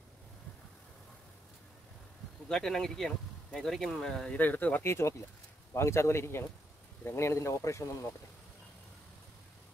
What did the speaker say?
പുതുതായിട്ട് തന്നെ അങ്ങ് ഇരിക്കുകയാണ്. ഞാൻ ഇതുവരേക്കും ഇത് എടുത്ത് വർക്ക് ചെയ്ത് നോക്കില്ല, വാങ്ങിച്ച അതുപോലെ ഇരിക്കുകയാണ്. ഇതെങ്ങനെയാണ് ഇതിന്റെ ഓപ്പറേഷൻ എന്നൊന്ന് നോക്കട്ടെ.